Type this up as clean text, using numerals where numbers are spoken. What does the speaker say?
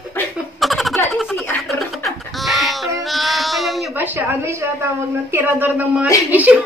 Galing CR. Alam niyo ba siya? Ano siya tawag ng tirador ng mga tissue?